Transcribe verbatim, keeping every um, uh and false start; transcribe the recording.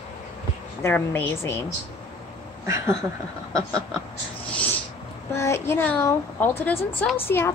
They're amazing. But, you know, Ulta doesn't sell.